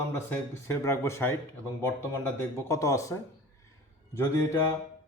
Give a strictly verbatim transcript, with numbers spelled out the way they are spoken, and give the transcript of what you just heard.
আমরা save save রাখবো ষাট এবং বর্তমানটা দেখবো কত আছে। যদি এটা।